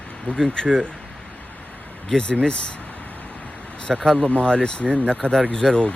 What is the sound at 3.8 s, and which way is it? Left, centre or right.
Speech, centre.